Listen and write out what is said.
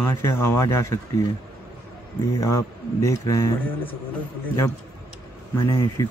से आवाज़ आ सकती है, ये आप देख रहे हैं। जब मैंने एसी।